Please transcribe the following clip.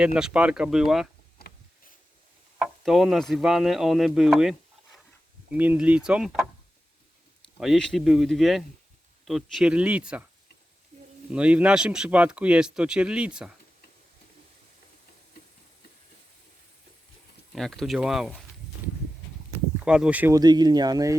Jedna szparka była, to nazywane one były międlicą, a jeśli były dwie, to cierlica. No i w naszym przypadku jest to cierlica. Jak to działało? Kładło się łodygi lniane.